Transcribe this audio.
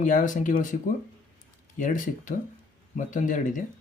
ಯಾವ ಸಂಖ್ಯೆಗಳು ಸಿಕ್ಕು? ಎರಡು ಸಿಕ್ತು, ಮತ್ತೊಂದು ಎರಡಿದೆ.